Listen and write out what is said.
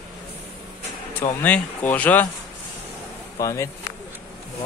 Темный, кожа, память.